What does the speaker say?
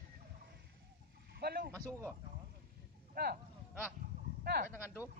Balu. Masuk ko? Ah. Ah. Ah. Tangan tu.